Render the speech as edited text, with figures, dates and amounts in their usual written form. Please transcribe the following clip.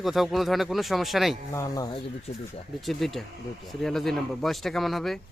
কোথাও কোনো ধরনের কোনো সমস্যা নেই? না না, এই যে বিচি দুইটা। বিচি দুইটা। দুইটা। সিরিয়ালের 2 নম্বর। বয়সটা কেমন হবে?